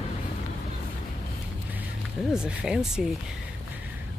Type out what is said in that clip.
This is a fancy.